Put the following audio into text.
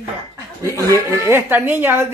Y esta niña.